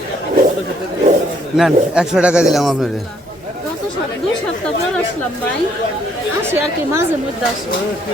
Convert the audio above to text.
নেন, 100 টাকা দিলাম আপনাদের। গত 2 সপ্তাহ পর আসলাম ভাই, আসি আর কি, মাঝে মধ্যে আসি।